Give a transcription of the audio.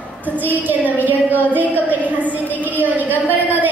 栃木県の魅力を全国に発信できるように頑張るので。